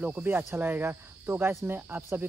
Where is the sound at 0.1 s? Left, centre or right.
Right.